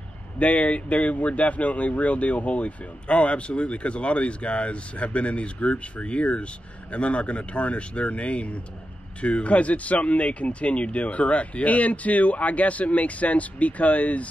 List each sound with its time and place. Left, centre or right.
0.4 s speech: left